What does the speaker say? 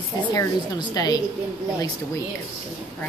This hairdo's going to stay at least a week, right?